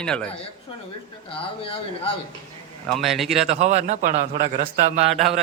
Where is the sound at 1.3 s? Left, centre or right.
Centre.